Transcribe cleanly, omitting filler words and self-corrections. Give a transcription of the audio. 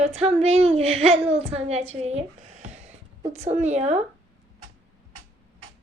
Tam benim gibi, ben de utangaç biriyim. Utanıyor.